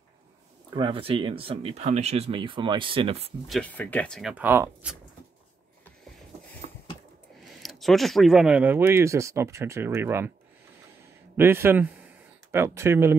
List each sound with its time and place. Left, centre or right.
0.7 s speech: right
3.4 s speech: centre
7.6 s speech: centre
11.3 s speech: centre